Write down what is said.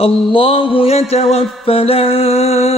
الله يتوفى.